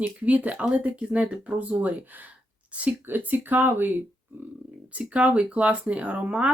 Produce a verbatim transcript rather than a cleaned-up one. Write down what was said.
Квіти, але такі, знаєте, прозорі. Цікавий, цікавий, класний аромат.